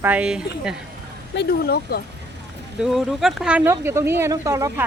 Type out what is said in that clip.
ไป ไม่ดูนกเหรอ ดูดูก็พานกอยู่ตรงนี้ไงน้องตองเราผ่าน